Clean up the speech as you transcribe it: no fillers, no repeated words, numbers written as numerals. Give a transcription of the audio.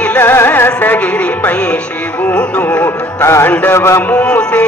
కైలాసగిరిపై శివుడు తాండవము.